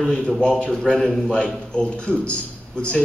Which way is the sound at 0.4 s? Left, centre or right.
Left.